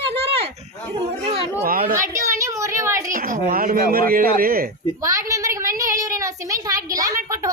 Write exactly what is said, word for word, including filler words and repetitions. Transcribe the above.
Ward ಮಡ್ಡಿ ಓಣಿ ಮೂರನೇ ward ರೀ ಇದು. ವಾರ್ಡ್ ಮೆಂಬರ್ಗೆ ಹೇಳಿರಿ. ವಾರ್ಡ್ ಮೆಂಬರ್ಗೆ ಮೊನ್ನೆ ಹೇಳಿವ್ರಿ ನಾವು, ಸಿಮೆಂಟ್ ಹಾಕಿ ಗಿಲಾಮೆ ಕೊಟ್ಟು.